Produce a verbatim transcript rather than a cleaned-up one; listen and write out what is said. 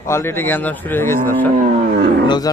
Already গ্যাঞ্জাম শুরু হয়ে গেছে দর্শক, লোকজন।